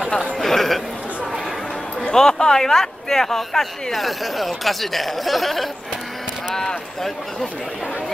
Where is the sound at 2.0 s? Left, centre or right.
Left.